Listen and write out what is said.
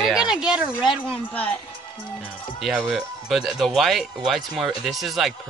We're gonna get a red one, but Yeah, but the white's more. This is like.